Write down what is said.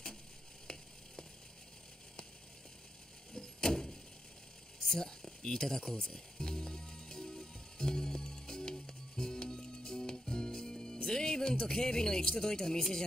さあ、いただこうぜ。随分と警備の行き届いた店じゃ。